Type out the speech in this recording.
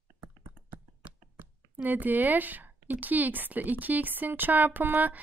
Nedir? 2x ile 2x'in çarpımı.